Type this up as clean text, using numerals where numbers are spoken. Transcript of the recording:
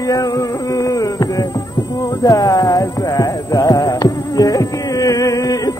ಮುದಾ ಸದಾ.